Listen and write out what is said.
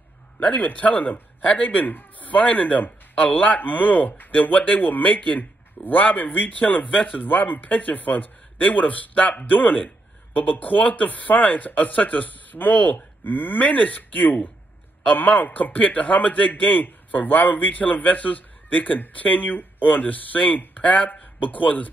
Not even telling them, had they been fining them a lot more than what they were making, robbing retail investors, robbing pension funds, they would have stopped doing it. But because the fines are such a small, minuscule amount compared to how much they gain from robbing retail investors, they continue on the same path because it's